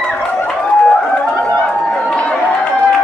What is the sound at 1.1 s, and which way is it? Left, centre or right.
Chatter, left.